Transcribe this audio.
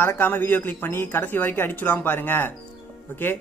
மறக்காம video click பண்ணி கடைசி வரைக்கும் அடிச்சுடாம பாருங்க. ஓகே.